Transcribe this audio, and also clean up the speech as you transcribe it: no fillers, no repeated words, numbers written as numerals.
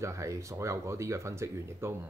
就係所有嗰啲嘅分析員亦都唔